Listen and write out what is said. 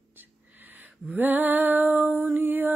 Round.